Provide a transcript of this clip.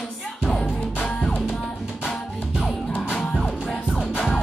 Everybody, Martin Poppy came to party, grab somebody.